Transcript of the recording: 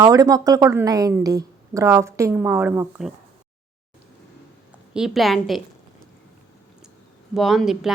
మామిడి మొక్కలు కూడా ఉన్నాయండి, గ్రాఫ్టింగ్ మామిడి మొక్కలు. ఈ ప్లాంటే బాగుంది.